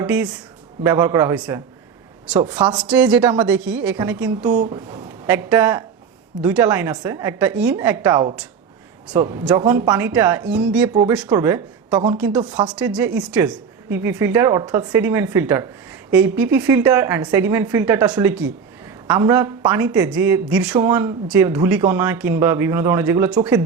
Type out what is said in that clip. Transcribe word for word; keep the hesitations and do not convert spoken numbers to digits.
Qualities ব্যবহার করা হয়েছে। সো ফার্স্টে যেটা আমরা দেখি, এখানে কিন্তু একটা দুইটা লাইন আছে, একটা ইন, একটা আউট। সো যখন পানিটা ইন দিয়ে প্রবেশ করবে, তখন কিন্তু ফার্স্টের যে স্টেজ পিপি ফিল্টার, অর্থাৎ সেডিমেন্ট ফিল্টার। এই পিপি filter and sediment ফিল্টারটা আসলে কি? আমরা পানিতে যে দৃশ্যমান যে ধূলিকণা কিংবা বিভিন্ন ধরনের যেগুলো চোখে।